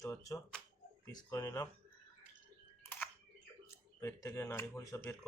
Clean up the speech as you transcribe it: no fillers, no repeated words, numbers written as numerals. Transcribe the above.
পাচ্ছ, পিস করে নিলাম। পেট থেকে নাড়ি ভুঁড়ি সব বের।